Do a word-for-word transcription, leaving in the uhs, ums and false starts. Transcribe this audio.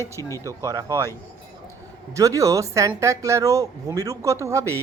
চিহ্নিত করা হয়। যদিও স্যান্টা ক্লারো ভূমিরূপগতভাবে।